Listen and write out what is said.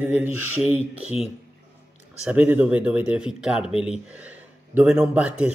Degli sceicchi, sapete dove dovete ficcarveli? Dove non batte il